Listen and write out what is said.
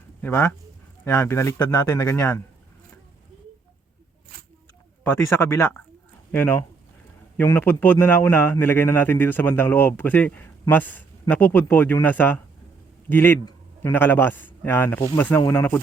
Di ba? Yan, binaliktad natin na ganyan. Pati sa kabila. Yan o. Yung napudpod na nauna, nilagay na natin dito sa bandang loob. Kasi mas napupudpod yung nasa gilid, yung nakalabas. Yan, mas naunang napudpod.